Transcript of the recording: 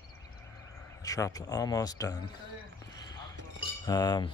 The shop's almost done.